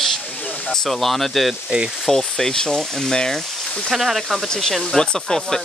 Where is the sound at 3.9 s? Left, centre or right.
Centre.